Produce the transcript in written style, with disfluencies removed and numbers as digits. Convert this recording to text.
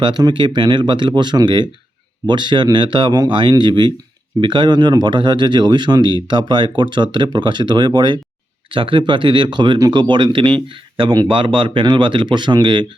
প্রাথমিক এই প্যানেল বাতিল প্রসঙ্গে বর্ষিয়ান নেতা এবং আইনজীবী বিকাশরঞ্জন ভট্টাচার্যের যে অভিসন্ধি তা প্রায় কোর্ট চত্বরে প্রকাশিত হয়ে পড়ে। চাকরি প্রার্থীদের ক্ষোভের মুখেও পড়েন তিনি এবং বারবার প্যানেল বাতিল প্রসঙ্গে।